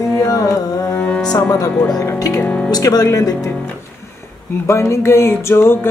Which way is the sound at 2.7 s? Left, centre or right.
Left.